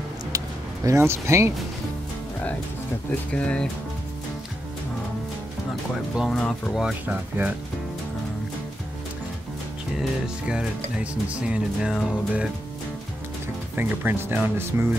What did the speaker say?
Lay down some paint. Alright, just got this guy. Not quite blown off or washed off yet. Just got it nice and sanded down a little bit. Took the fingerprints down to smooth.